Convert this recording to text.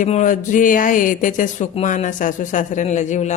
त्यामुळं जे आहे त्याच्यात सुख माना, सासू सासऱ्यांना जीव.